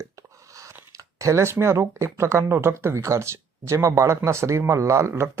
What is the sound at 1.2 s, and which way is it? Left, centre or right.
Speech, right.